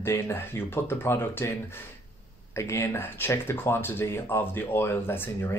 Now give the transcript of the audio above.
Then you put the product in. Again, check the quantity of the oil that's in your